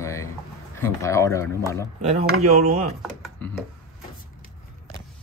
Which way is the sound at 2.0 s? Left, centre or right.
Right.